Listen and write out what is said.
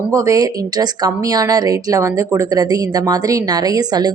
ரொம்பவே இன்ட்ரெஸ்ட் கம்மியான ரேட்டில் வந்து கொடுக்குறது. இந்த மாதிரி நிறைய சலுகை.